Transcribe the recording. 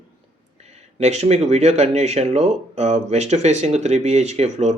Next మీకు video కంటిన్యూషన్లో west facing 3 BHK floor.